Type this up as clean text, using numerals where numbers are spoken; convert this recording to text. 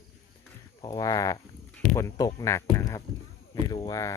เพราะว่าฝนตกหนักนะครับ ไม่รู้ว่า